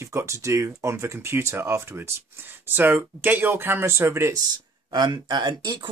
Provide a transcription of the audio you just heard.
You've got to do on the computer afterwards. So get your camera so that it's at an equal